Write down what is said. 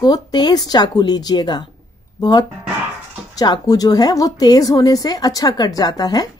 को तेज चाकू लीजिएगा, बहुत चाकू जो है वो तेज होने से अच्छा कट जाता है।